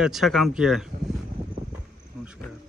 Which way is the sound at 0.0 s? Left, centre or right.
Centre.